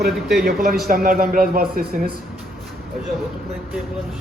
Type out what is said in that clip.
Pratikte yapılan işlemlerden biraz bahsetseniz. Hocam otopratikte yapılan